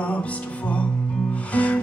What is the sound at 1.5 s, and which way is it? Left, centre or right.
Music, left.